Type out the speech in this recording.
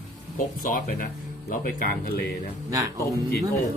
พกซอสไปนะ แล้วไปกลางทะเลนะ นะ ต้มกินโอ้